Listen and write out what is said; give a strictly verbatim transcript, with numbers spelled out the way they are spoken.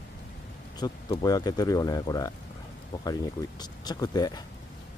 ちょっとぼやけてるよね、これ。わかりにくい。ちっちゃくて。